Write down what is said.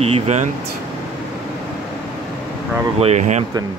Event. Probably a Hampton